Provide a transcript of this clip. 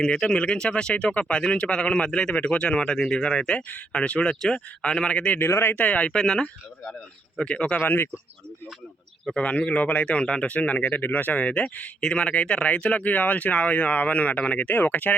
అయితే milking first అయితే ఒక 10 నుంచి 11 మధ్యలో అయితే పెట్టుకోవచ్చు అనమాట దీని దగ్గర అయితే. అండ్ చూడొచ్చు. అండ్ మనకైతే డెలివరీ అయితే అయిపోయిందన్న? ఓకే, ఒక 1 వీక్, ఒక 1 వీక్ లోపల అయితే ఉంటాను వస్తుంది మనకైతే డెలివరీ అయితే. ఇది మనకైతే రైతులకు కావాల్సిన అనమాట. మనకైతే ఒకసారి.